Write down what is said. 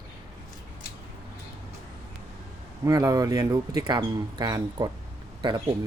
เมื่อเราเรียนรู้พฤติกรรมการกดแต่ละปุ่ม